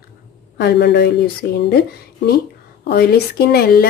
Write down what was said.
Almond oil use ചെയ്യുന്നുണ്ട്. ഇനി oily skin.